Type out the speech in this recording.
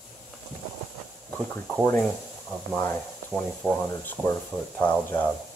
Quick recording of my 2,400 square foot tile job.